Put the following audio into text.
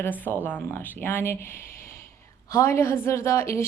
Arası olanlar. Yani hali hazırda